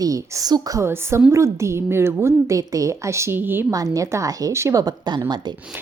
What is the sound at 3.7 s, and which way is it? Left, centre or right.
Speech, right.